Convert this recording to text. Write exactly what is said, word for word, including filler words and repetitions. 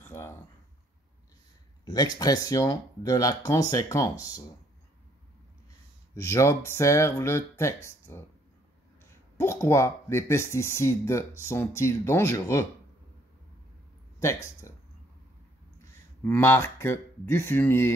L'expression de la conséquence. J'observe le texte. Pourquoi les pesticides sont-ils dangereux? Texte. Marc Dufumier.